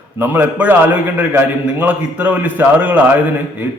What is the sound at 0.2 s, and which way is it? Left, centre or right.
A man's voice, right.